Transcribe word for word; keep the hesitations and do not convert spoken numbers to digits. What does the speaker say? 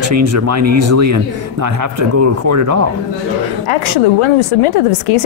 Change their mind easily and not have to go to court at all. Actually, when we submitted this case,